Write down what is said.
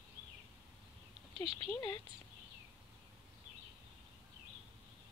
There's peanuts.